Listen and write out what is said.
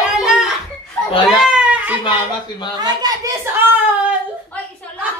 Wala. Si Mama, si Mama. I got this all! Ay, isa lang.